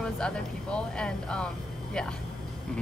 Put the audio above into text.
Was other people, and yeah.